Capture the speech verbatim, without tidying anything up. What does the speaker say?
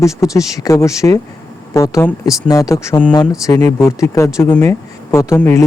চব্বিশ পঁচিশ শিক্ষাবর্ষে প্রথম স্নাতক সম্মান শ্রেণীর ভর্তি কার্যক্রমে প্রথম রিলিজ।